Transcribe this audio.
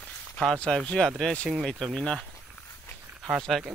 ꯍꯥꯔ ꯆꯥꯏꯕꯁꯨ ꯌꯥꯗ꯭ꯔꯦ, ꯏꯁꯤꯡ ꯂꯩꯇ꯭ꯔꯕꯅꯤꯅ ꯍꯥꯔ ꯆꯥꯏ꯫